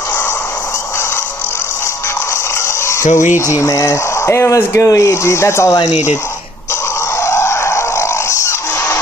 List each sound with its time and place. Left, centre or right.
2.9 s fowl: left
3.6 s speech: left
7.2 s a sound: left